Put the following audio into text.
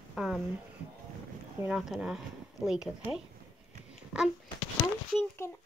You're not gonna leak, okay? I'm thinking.